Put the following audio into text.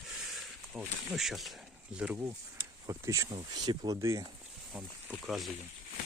От, ну, зараз зірву. Фактично всі плоди вам показую.